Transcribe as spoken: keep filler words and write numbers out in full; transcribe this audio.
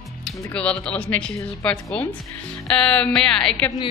Want ik wil wel dat alles netjes in zijn apart komt. Uh, maar ja, ik heb nu.